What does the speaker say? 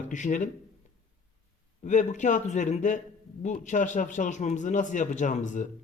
Düşünelim. Ve bu kağıt üzerinde bu çarşaf çalışmamızı nasıl yapacağımızı.